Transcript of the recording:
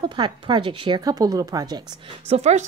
A project here, a couple little projects. So first